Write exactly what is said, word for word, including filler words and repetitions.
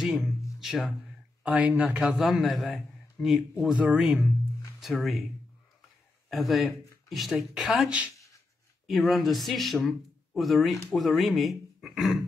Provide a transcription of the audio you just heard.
Dim që ai na ka dhënë neve një urdhërim të ri. Edhe ishte kaq i rëndësishëm urdhërimi.